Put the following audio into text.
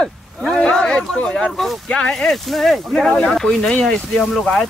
रुको यार, रुको, क्या है? ए, सुनो, ए, यहाँ कोई नहीं है इसलिए हम लोग आए।